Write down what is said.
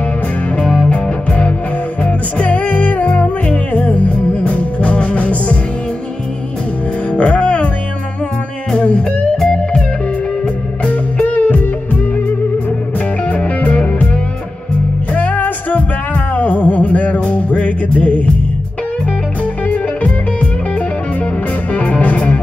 The state I'm in, come and see me early in the morning. Just about that old break of day.